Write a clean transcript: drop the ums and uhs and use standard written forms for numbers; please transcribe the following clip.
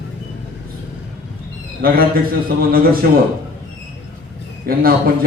नगराध्यक्ष, सर्व नगरसेवक यांना आपण.